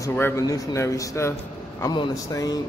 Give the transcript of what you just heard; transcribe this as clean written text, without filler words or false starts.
Some revolutionary stuff. I'm on the same.